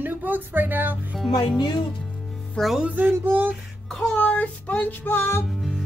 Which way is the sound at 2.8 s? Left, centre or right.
Right.